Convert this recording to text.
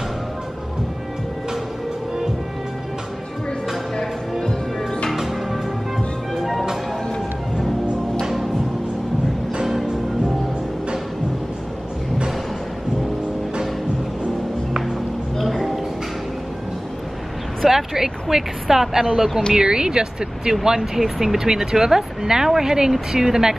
So after a quick stop at a local meadery just to do one tasting between the two of us, now we're heading to the